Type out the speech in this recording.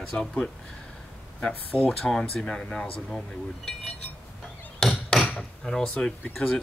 So I'll put about 4 times the amount of nails I normally would. And also, because